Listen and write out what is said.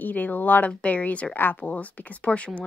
Eat a lot of berries or apples because portion 1.